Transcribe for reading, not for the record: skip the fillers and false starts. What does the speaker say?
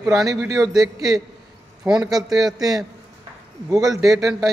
पुरानी वीडियो देख के फ़ोन करते रहते हैं। Google date and time.